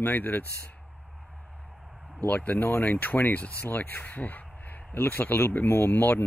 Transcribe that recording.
Me that it's like the 1920s. It's like, it looks like a little bit more modern.